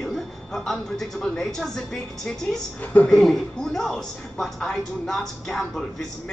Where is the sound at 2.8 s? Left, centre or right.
Centre.